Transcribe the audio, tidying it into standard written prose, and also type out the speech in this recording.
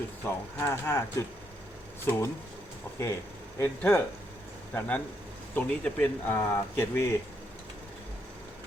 255.0 โอเค Enter จากนั้นตรงนี้จะเป็นgateway.